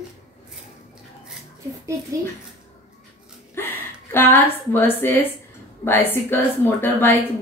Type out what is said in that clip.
53. Cars, buses, bicycles, motorbike.